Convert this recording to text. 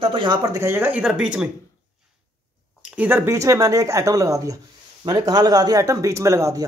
तो यहाँ पर दिखाइएगा, इधर बीच में मैंने एक एटम लगा दिया। मैंने कहाँ लगा दिया एटम? बीच में लगा दिया।